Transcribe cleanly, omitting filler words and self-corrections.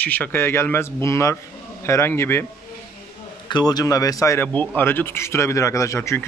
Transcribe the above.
Şakaya gelmez. Bunlar herhangi bir kıvılcımla vesaire bu aracı tutuşturabilir arkadaşlar. Çünkü